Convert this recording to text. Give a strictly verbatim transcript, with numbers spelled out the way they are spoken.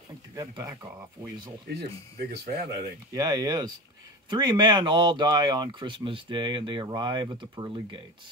Get back off, Weasel. He's your biggest fan, I think. Yeah, he is. Three men all die on Christmas Day, and they arrive at the pearly gates.